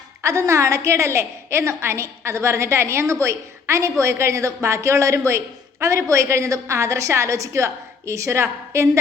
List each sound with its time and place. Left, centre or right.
0.2 s a woman's voice: right